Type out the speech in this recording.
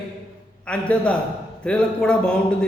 అంచేత స్త్రీలకు కూడా బాగుంటుంది.